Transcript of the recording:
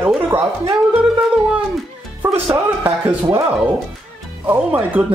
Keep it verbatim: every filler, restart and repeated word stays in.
Autograph. Now we've got another one from a starter pack as well. Oh my goodness.